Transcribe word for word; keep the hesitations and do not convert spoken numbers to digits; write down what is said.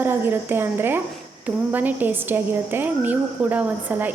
ಆಗಿರುತ್ತೆ ಅಂದರೆ ತುಂಬಾ ಟೇಸ್ಟಿಯಾಗಿರುತ್ತೆ. ನೀವು ಕೂಡ ಒಂದು ಸಲ.